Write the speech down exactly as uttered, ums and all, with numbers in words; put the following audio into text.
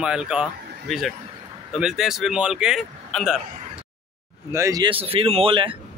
Mall का visit. तो मिलते हैं सफ़ीर मॉल के अंदर। गाइस ये सफ़ीर मॉल है।